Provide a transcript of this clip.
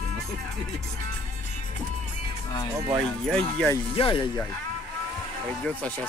Оба, яй-яй-яй-яй-яй. Придется сейчас.